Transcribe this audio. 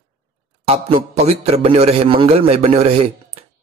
આપનો પવિત્ર બન્યો રહે, મંગલમય બન્યો રહે.